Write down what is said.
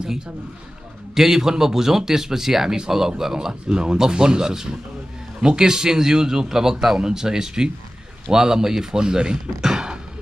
कि टेलिफोनमा बुझौँ, त्यसपछि हामी फलोअप गरौँला। म फोन गर्छु। मुकेश सिंहज्यू जो प्रवक्ता हुनुहुन्छ एसपी, उहाँलाई मैले फोन गरेँ।